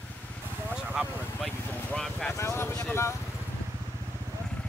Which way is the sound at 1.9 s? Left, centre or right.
Centre.